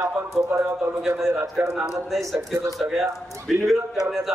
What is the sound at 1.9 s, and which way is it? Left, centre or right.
Speech, centre.